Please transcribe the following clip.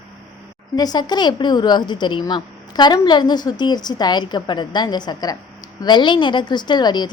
இந்த சர்க்கரை எப்படி உருவாகுது தெரியுமா? கரும்புலேருந்து சுத்திகரித்து தயாரிக்கப்படுறது தான் இந்த சர்க்கரை. வெள்ளை நிற கிறிஸ்டல் வடிவத்தில்.